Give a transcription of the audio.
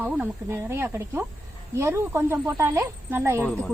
நமக்கு நிறையா கிடைக்கும். எரு கொஞ்சம் போட்டாலே நல்லா எடுத்து.